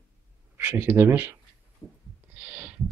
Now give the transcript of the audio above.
Bu şekilde bir.